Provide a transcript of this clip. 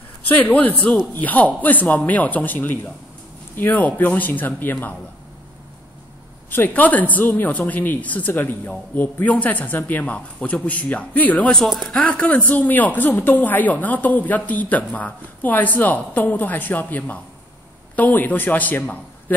所以裸子植物以后为什么没有中心粒了？因为我不用形成鞭毛了。所以高等植物没有中心粒是这个理由，我不用再产生鞭毛，我就不需要。因为有人会说啊，高等植物没有，可是我们动物还有，然后动物比较低等嘛？不好意思哦，动物都还需要鞭毛，动物也都需要纤毛。